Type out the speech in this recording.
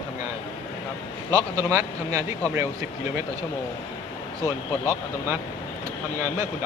ทำงานนะครับล็อกอัตโนมัติทำงานที่ความเร็ว 10 กิโลเมตรต่อชั่วโมง ส่วนปลดล็อกอัตโนมัติทำงานเมื่อคุณ